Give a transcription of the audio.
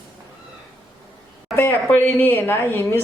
आता या पळीने आहे ना, ही मी.